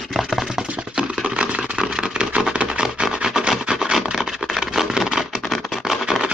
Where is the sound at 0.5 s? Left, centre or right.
Centre.